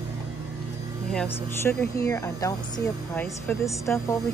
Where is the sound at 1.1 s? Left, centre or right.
Centre.